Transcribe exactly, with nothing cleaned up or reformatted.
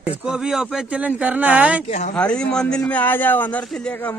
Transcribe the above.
इसको भी open challenge करना है, हरी मंदिर में आ जाओ, अंदर चलिएगा।